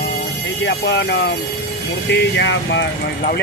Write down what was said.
हे जे आपण मूर्ती या लावल्या.